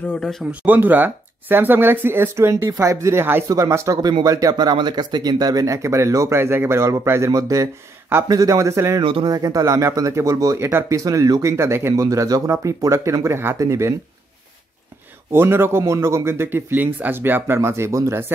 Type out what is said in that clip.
ওটা সমস্যা। বন্ধুরা, Samsung Galaxy S20 5G high super master copy মোবাইলটি আপনারা আমাদের কাছ থেকে কিনতে পারবেন একেবারে লো প্রাইস, একেবারে অল্প প্রাইসের মধ্যে। আপনি যদি আমাদের চ্যানেলে নতুন হয়ে থাকেন তাহলে আমি আপনাদেরকে বলবো এটার পেছনের লুকিংটা দেখেন বন্ধুরা, যখন আপনি প্রোডাক্ট এরকম করে হাতে নেবেন অন্যরকম কিন্তু একটি ফিলিংস আসবে আপনার মাঝে। বন্ধুরা,